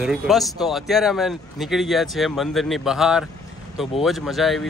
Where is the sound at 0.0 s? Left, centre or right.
Centre.